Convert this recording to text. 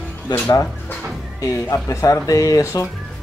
¿Verdad? A pesar de eso,